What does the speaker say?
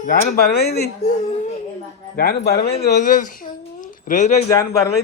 జాను బరువైంది, జాను బరువైంది. రోజు రోజుకి, రోజు రోజు జాను బరువైంది.